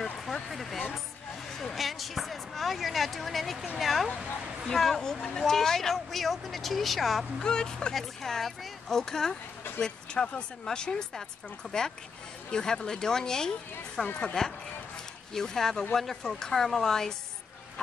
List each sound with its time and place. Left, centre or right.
0.3 s a woman's voice: centre
7.3 s a woman's voice: centre
11.6 s speech: centre
12.4 s a woman's voice: centre